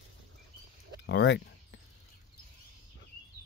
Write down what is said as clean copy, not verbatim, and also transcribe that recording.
All right.